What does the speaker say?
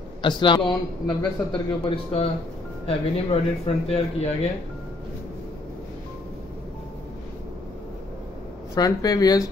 अस्सलाम 90-70 के ऊपर इसका heavily embroidered front तैयार किया गया। फ्रंट पे भी।